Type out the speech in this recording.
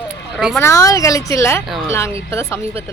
ரொம்ப நாள் கழிச்சு இல்லை, நாங்கள் இப்போ தான் சமீபத்தில்.